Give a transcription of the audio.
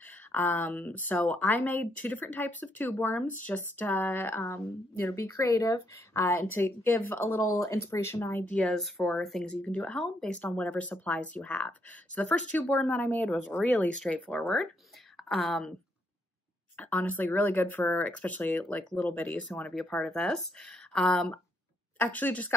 So I made two different types of tubeworms just to, you know, be creative and to give a little inspiration and ideas for things you can do at home based on whatever supplies you have. So the first tube worm that I made was really straightforward. Honestly, really good for especially like little bitties who want to be a part of this. Actually just got